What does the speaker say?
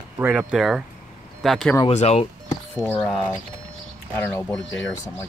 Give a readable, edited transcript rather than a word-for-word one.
Right up there. That camera was out for, I don't know, about a day or something like